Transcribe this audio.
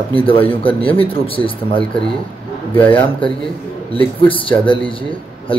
अपनी दवाइयों का नियमित रूप से इस्तेमाल करिए, व्यायाम करिए, लिक्विड्स ज़्यादा लीजिए।